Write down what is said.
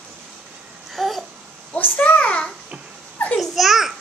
What's that? What's that?